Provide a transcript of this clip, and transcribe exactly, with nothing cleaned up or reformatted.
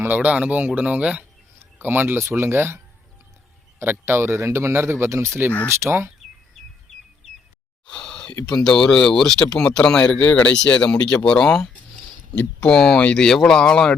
நம்மளை விட அனுபவம் கூடனவங்க கமாண்டில் சொல்லுங்கள். கரெக்டாக ஒரு ரெண்டு மணி நேரத்துக்கு பத்து நிமிஷத்துலேயே முடிச்சிட்டோம். இப்போ இந்த ஒரு ஒரு ஸ்டெப்பு மாத்திரம் தான் இருக்குது. கடைசியாக இதை முடிக்க போகிறோம். இப்போ இது எவ்வளோ ஆழம்.